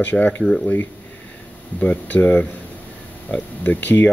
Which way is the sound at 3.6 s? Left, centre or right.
Left.